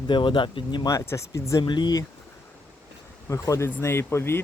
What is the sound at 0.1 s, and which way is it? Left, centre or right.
Speech, left.